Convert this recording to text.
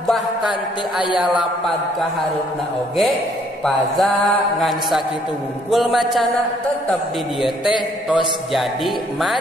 Bahkan teu aya lapad ka hareupna oge paza ngan sakitu wungkul macana tetep di dieu teh tos jadi.